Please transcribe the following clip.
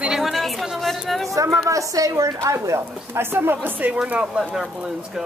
Anyone else want to let another one? Some of us say we're, I will. Some of us say we're not letting our balloons go.